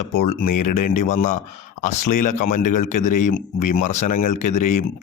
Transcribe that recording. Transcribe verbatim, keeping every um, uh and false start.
അപ്പോൾ നേരിടേണ്ടി വന്ന അശ്ലീല കമന്റുകൾക്കെതിരെയും വിമർശനങ്ങൾക്കെതിരെയും.